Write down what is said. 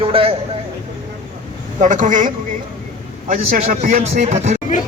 നടക്കുകയും അതിനുശേഷം PM Shri പദ്ധതി.